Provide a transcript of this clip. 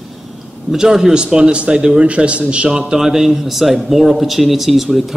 The majority of respondents stated they were interested in shark diving. I say more opportunities would